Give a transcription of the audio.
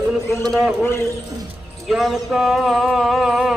کمبھ نہ ہوئے گیان کا۔